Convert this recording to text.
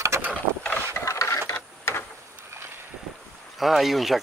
Ah, hay un